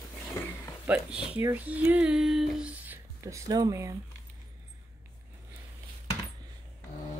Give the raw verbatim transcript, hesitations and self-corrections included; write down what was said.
But here he is, the snowman.